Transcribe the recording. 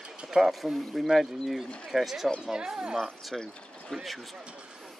Apart from we made a new case top mould for the Mark II, which was